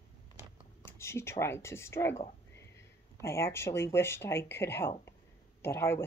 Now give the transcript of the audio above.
She tried to struggle. I actually wished I could help, but I was